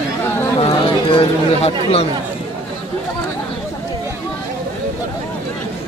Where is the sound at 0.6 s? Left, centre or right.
Left.